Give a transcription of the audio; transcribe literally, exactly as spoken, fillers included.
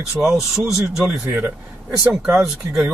Sexual Suzy de Oliveira. Esse é um caso que ganhou